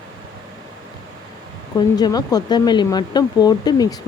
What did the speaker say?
கொஞ்சமாக கொத்தமல்லி மட்டும் போட்டு மிக்ஸ்.